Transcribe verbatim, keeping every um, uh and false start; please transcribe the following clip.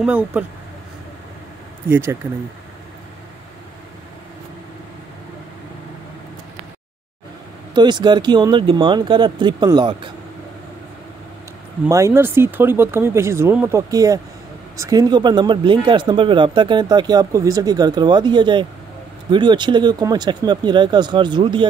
है ऊपर, ये चेक करेंगे। तो इस घर की ओनर डिमांड कर रहा है तिरपन लाख। माइनर सी थोड़ी बहुत कमी पेशी ज़रूर मुतवक्के है। स्क्रीन के ऊपर नंबर ब्लिंक है, इस नंबर पर रब्ता करें ताकि आपको विज़िट के घर करवा दिया जाए। वीडियो अच्छी लगे तो कमेंट सेक्शन में अपनी राय का इज़हार ज़रूर दिया।